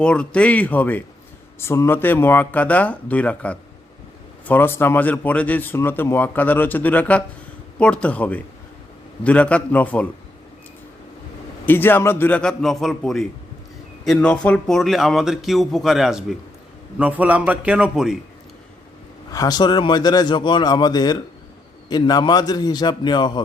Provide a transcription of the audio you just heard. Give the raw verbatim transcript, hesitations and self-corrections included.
পড়তেই হবে। সুন্নতে মোয়াক্কাদা দুই রাকাত, ফরজ নামাজের পরে যে সুন্নতে মোয়াক্কাদা রয়েছে দুই রাকাত পড়তে হবে, দুই রাকাত নফল। এই যে আমরা দুই রাকাত নফল পড়ি, এই নফল পড়লে আমাদের কি উপকারে আসবে? নফল আমরা কেন পড়ি? হাসরের ময়দানে যখন আমাদের এই নামাজের হিসাব নেওয়া হবে।